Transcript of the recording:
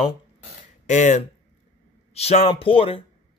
And Shawn Porter.